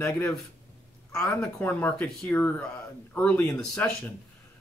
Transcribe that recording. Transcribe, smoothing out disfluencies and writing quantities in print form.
Negative on the corn market here early in the session.